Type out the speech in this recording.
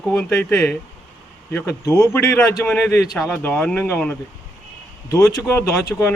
ఒక వంతు అయితే ఈ యొక్క దోపిడీ రాజ్యం అనేది చాలా దారుణంగా ఉన్నది. దోచుకో దాచుకో.